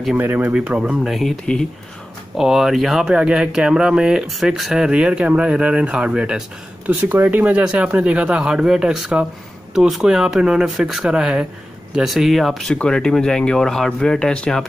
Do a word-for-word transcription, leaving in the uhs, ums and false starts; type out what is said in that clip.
कि मेरे में भी प्रॉब्लम नहीं थी। और यहाँ पे आ गया है कैमरा में फिक्स है rear camera error in hardware test. तो सिक्योरिटी में जैसे आपने देखा था हार्डवेयर टेस्ट का, तो उसको यहाँ पे उन्होंने फिक्स करा है। जैसे ही आप सिक्योरिटी में जाएंगे और हार्डवेयर टेस्ट यहाँ पे।